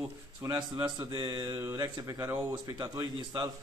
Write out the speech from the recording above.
Spuneați dumneavoastră de reacția pe care o au spectatorii din stal.